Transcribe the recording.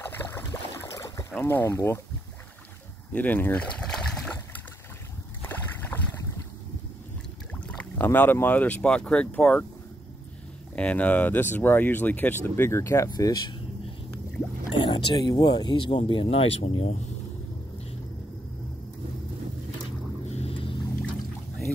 Come on, boy. Get in here. I'm out at my other spot, Craig Park, and this is where I usually catch the bigger catfish. And I tell you what, he's going to be a nice one, y'all. He's